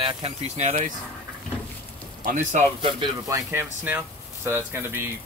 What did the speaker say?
Our canopies nowadays. On this side we've got a bit of a blank canvas now, so that's going to be